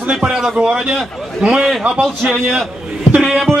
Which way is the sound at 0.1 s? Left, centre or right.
Centre.